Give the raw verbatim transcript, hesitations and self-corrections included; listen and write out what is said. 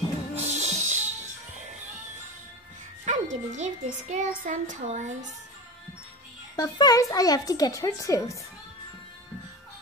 I'm gonna give this girl some toys. But first, I have to get her tooth.